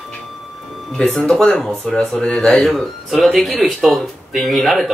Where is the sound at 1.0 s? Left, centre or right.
Centre.